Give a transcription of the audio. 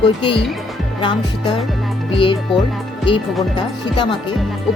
কৈকেয়ী রাম সীতার বিয়ের পর এই ভবনটা সীতামাকে।